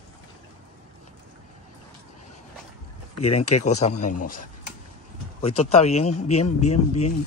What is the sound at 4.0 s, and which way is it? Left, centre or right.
Speech, left.